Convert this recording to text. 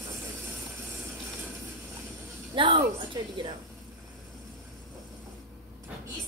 No! I tried to get out.